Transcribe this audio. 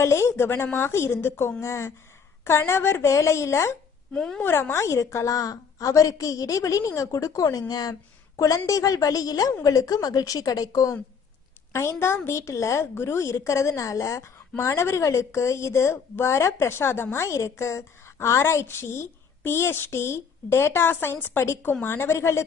கவனமாக இருந்துக்கோங்க. கணவர் வேலையில மும்முரமா இருக்கலாம். அவருக்கு இடைவெளி நீங்க கொடுக்கணுங்க. குழந்தைகள் வழியில உங்களுக்கு மகிழ்ச்சி கிடைக்கும். ஐந்தாம் வீட்டுல குரு இருக்கிறதுனால மாணவர்களுக்கு இது வர பிரசாதமா இருக்கு. ஆராய்ச்சி, PhD, data science படிக்கும் மாணவர்களுக்கு.